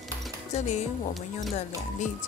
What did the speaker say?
这里我们用的两粒。